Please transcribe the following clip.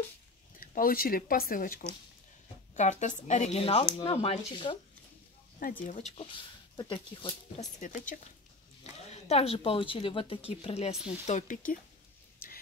Получили посылочку Carter's оригинал на мальчика, на девочку. Вот таких вот расцветочек. Также получили вот такие прелестные топики.